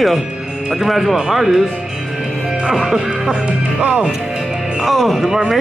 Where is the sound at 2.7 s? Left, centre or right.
Centre.